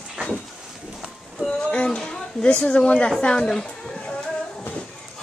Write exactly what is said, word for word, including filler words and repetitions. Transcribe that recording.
And this is the one that found him.